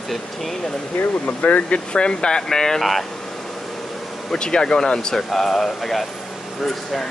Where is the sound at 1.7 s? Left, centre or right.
Left.